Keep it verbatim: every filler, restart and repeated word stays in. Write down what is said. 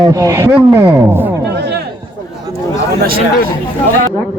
শূন্য।